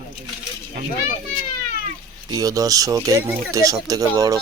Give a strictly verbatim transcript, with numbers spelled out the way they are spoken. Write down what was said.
প্রিয় দর্শক, এই মুহূর্তে সবথেকে বড়।